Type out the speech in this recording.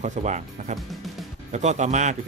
ความสว่างนะครับ แล้วก็ต่อมาจุด